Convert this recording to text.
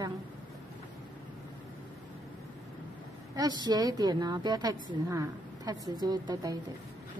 样，要斜一点哦，不要太直哈，太直就会呆呆的。